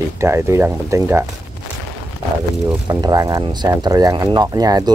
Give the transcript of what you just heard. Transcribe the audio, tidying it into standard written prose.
Tidak, itu yang penting enggak penerangan senter yang enoknya itu.